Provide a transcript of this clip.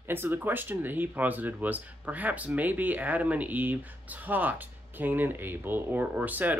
And so the question that he posited was, perhaps maybe Adam and Eve taught Cain and Abel, or said,